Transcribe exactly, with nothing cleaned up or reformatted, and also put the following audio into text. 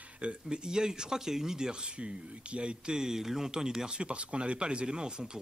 Euh, mais il y a, je crois qu'il y a une idée reçue qui a été longtemps une idée reçue parce qu'on n'avait pas les éléments au fond pour